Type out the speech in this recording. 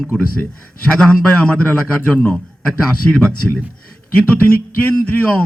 করেছে। শাহজাহান ভাই আমাদের এলাকার জন্য একটা আশীর্বাদ ছিলেন, কিন্তু তিনি কেন্দ্রীয়।